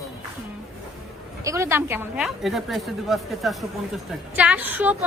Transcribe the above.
এগুলোর দাম কেমন ভাইয়া? এটা প্রাইসটা দিব আজকে 450 টাকা। 400।